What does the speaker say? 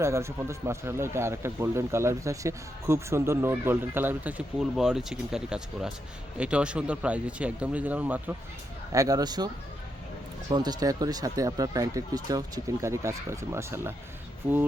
1150। মাশাআল্লাহ, এটা আরেকটা গোল্ডেন কালার থাকছে, খুব সুন্দর note golden colour থাকছে, full body chicken curry কাজ করা আছে। এটাও সুন্দর, প্রাইস দিচ্ছি একদম রিজনেবল, মাত্র 1150 টাকা করে। সাথে আপনার প্যান্টের পিসটাও চিকেন কারি কাজ করেছে, মাশাআল্লাহ, ফুল।